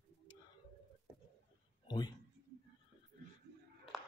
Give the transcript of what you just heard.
Uy.